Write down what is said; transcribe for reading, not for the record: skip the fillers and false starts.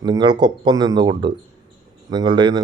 നിങ്ങൾക്കൊപ്പം നിന്നുകൊണ്ട് നിങ്ങളുടെയും.